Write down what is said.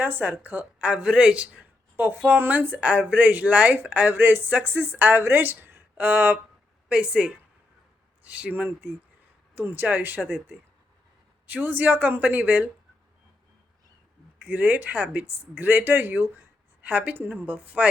सारखं average performance, average life, average success, average पैसे, श्रीमंती तुमच्या आयुष्यात येते. Choose your company well. Great habits, greater you. Habit number 5.